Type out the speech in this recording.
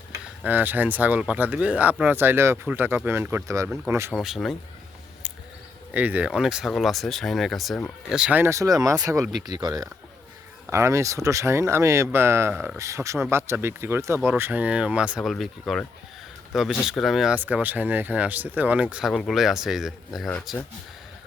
শাহিন ছাগল পাঠা দিবে। আপনারা চাইলে ফুল টাকা পেমেন্ট করতে পারবেন, কোনো সমস্যা নেই। এই যে অনেক ছাগল আছে শাহিনের কাছে। শাহিন আসলে মা ছাগল বিক্রি করে, আর আমি ছোট শাহিন, আমি সবসময় বাচ্চা বিক্রি করি, তো বড় শাহিনে মা ছাগল বিক্রি করে। তো বিশেষ করে আমি আজকে আবার শাহিনের এখানে আসছি, তো অনেক ছাগলগুলোই আছে, এই যে দেখা যাচ্ছে।